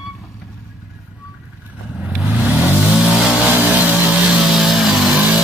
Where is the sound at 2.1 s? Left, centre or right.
Centre.